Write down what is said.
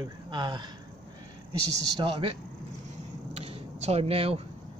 This is the start of it. Time now.